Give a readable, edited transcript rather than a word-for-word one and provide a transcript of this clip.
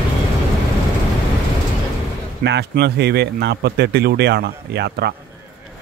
National highway 48-ലൂടെയാണ് യാത്ര.